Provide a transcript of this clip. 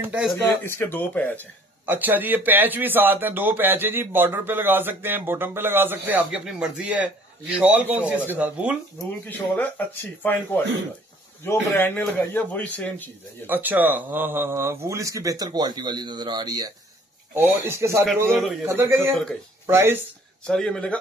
है इसका। इसके दो पैच हैं। अच्छा जी, ये पैच भी साथ है, दो पैच है जी, बॉर्डर पे लगा सकते हैं, बॉटम पे लगा सकते हैं, आपकी अपनी मर्जी है। शॉल कौन सी इसके साथ? वूल? वूल की शॉल है, अच्छी फाइन क्वालिटी वाली, जो ब्रांड ने लगाई है वही सेम चीज है ये। अच्छा हाँ हाँ हाँ, वूल इसकी बेहतर क्वालिटी वाली नजर आ रही है। और इसके साथ खद्दर का ही है। प्राइस सर ये मिलेगा।